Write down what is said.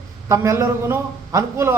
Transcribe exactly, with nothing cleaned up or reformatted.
ತಮ್ಮೆಲ್ಲರಿಗೂ ಅನುಕೂಲ.